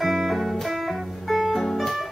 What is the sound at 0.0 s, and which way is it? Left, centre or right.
Music, centre.